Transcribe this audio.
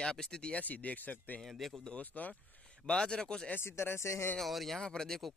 आप स्थिति ऐसी देख सकते हैं। देखो दोस्तों बाजरा कुछ ऐसी तरह से है और यहाँ पर देखो।